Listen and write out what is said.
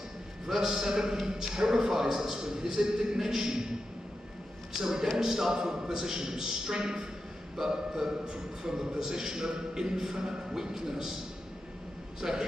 Verse 7, he terrifies us with his indignation. So we don't start from a position of strength, but from a position of infinite weakness. So